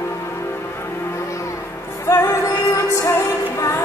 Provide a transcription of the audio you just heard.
The further you take my